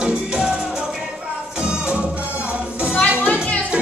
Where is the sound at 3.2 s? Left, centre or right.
Left.